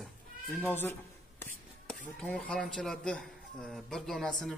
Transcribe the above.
Endi hozir bu tomir qalamchalarni bir donasini.